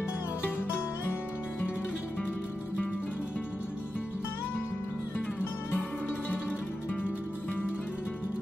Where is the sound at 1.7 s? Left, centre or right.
Centre.